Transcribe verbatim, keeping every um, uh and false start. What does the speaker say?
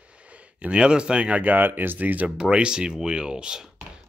And the other thing I got is these abrasive wheels.